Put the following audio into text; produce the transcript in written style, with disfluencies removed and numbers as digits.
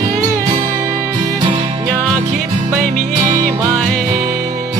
อย่าคิดไม่มีใหม่